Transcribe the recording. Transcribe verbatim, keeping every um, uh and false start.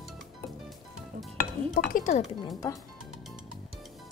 Un poquito de pimienta.